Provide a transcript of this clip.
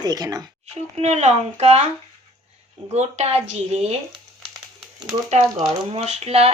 দেখে নাও। শুকনো লঙ্কা, গোটা জিরে, গোটা গরম মশলা।